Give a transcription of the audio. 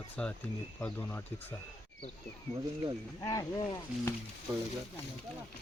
63152 816.